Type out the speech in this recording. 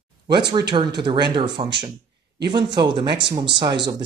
Let's return to the render function. Even though the maximum size of the